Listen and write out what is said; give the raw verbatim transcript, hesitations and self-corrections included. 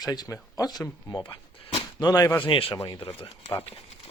Przejdźmy, o czym mowa. No najważniejsze, moi drodzy, wapń.